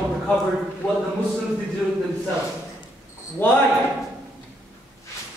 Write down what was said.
Recovered what the Muslims did to themselves. Why?